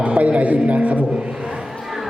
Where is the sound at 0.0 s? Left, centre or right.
Right.